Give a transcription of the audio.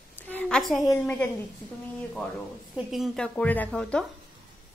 আচ্ছা, হেলমেট এনে দিচ্ছি, তুমি ইয়ে করো, স্কেটিংটা করে দেখাও তো।